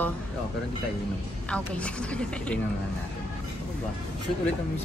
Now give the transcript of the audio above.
Oo, pero hindi tayo inom. Ah, okay. Titingnan na natin. Ano ba? Shoot ulit ng music.